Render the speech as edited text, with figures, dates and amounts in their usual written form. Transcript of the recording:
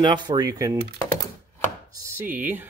Enough where you can see.